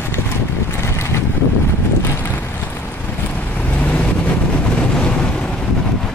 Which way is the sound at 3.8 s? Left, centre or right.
Left.